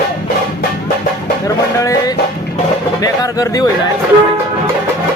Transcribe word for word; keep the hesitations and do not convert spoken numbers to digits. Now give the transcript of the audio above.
तर मंडळी, बेकार गर्दी होईल.